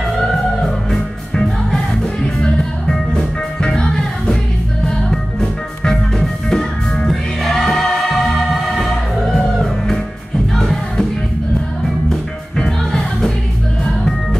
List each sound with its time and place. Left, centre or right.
0.7 s music: centre
9.3 s music: centre
12.5 s music: centre